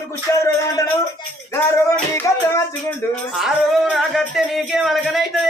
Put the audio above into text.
కుష్ఠ రోగం అంటాను. గా రోగం నీకత్త మంచుకుండు. ఆ రోగం నాకత్తే నీకేం అలకనైతుంది.